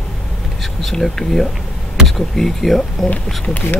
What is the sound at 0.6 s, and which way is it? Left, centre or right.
Speech, centre.